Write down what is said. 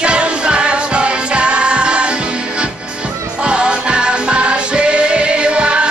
Oczami. Ona marzyła.